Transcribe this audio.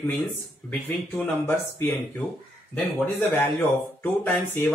Means between two numbers P and Q. Then what is the value of 2 times A1?